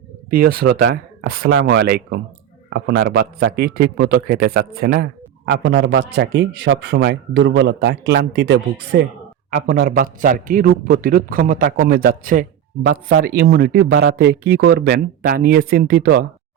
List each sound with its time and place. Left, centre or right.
0.3 s a man's voice: right